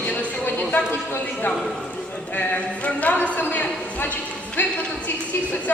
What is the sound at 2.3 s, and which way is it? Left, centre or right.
A man's voice, left.